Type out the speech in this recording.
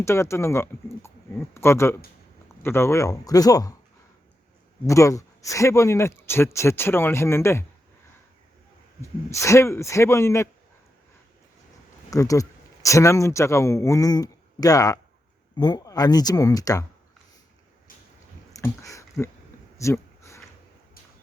문자가 뜨는 거더라고요. 그래서 무려 세 번이나 재촬영을 했는데 세 번이나 또 재난 문자가 오는 게 아니지 뭡니까? 지금.